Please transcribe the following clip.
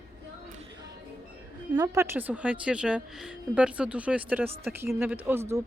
No patrzę, słuchajcie, że bardzo dużo jest teraz takich nawet ozdób.